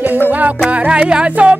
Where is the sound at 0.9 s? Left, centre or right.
Centre.